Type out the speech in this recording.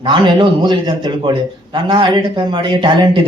ನಾನು ಎಲ್ಲೋ ಒಂದು ಮೂಲೆಲಿದೆ ಅಂತ ತಿಳ್ಕೊಳ್ಳಿ, ನನ್ನ ಐಡೆಂಟಿಫೈ ಮಾಡಿ ಟ್ಯಾಲೆಂಟ್ ಇದೆ.